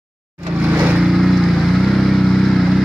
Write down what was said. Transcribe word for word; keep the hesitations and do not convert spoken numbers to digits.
(no speech)